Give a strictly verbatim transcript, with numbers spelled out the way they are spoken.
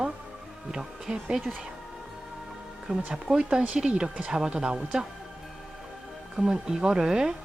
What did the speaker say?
이렇게 빼주세요. 그러면 잡고 있던 실이 이렇게 잡아져 나오죠? 그러면 이거를